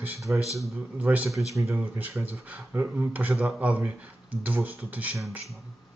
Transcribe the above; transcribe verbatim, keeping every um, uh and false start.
dwadzieścia, dwadzieścia pięć milionów mieszkańców, posiada armię dwustutysięczną.